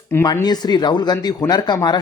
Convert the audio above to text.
माननीय श्री राहुल गांधी होणार का महाराष्ट्र?